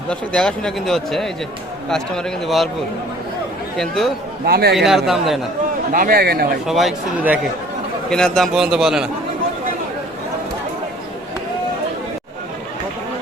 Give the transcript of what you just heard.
দর্শক দেখাশোনা কিন্তু হচ্ছে, এই যে কাস্টমার কিন্তু ভরপুর, কিন্তু কেনার দাম দেয় না। দামে আগে না ভাই। সবাই শুধু দেখে, কেনার দাম পর্যন্ত বলে না।